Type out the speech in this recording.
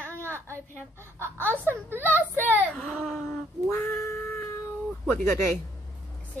I'm gonna open up Awesome Blossom! Wow! What have you got to do?